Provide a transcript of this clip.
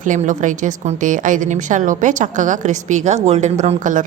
ఫ్లేమ్లో ఫ్రై చేసుకుంటే 5 నిమిషాల్లోపే చక్కగా క్రిస్పీగా golden brown colour.